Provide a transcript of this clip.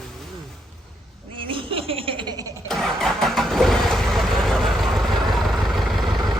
นี่นี่